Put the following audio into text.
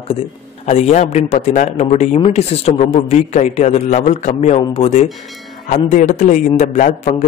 அது ஏன் அப்படின்னு பார்த்தீங்கன்னா, நம்மளுடைய இம்யூனிட்டி சிஸ்டம் ரொம்ப வீக் ஆகிட்டு அது லெவல் கம்மியாகும் போது அந்த இடத்துல இந்த பிளாக் ஃபங்கஸ்.